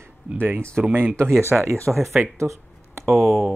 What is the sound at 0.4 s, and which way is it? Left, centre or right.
Speech, right.